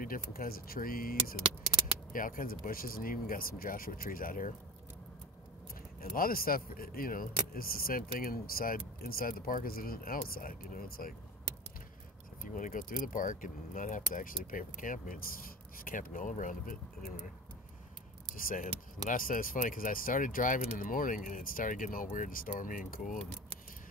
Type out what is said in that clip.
Different kinds of trees and yeah, all kinds of bushes, and you even got some Joshua trees out here. And a lot of stuff, you know, it's the same thing inside the park as it is outside. You know, it's like if you want to go through the park and not have to actually pay for camping, it's just camping all around a bit. Anyway, just saying. Last night was funny because I started driving in the morning and it started getting all weird and stormy and cool, and